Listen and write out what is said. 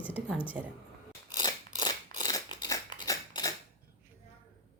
വെച്ചിട്ട് കാണിച്ചു തരാം.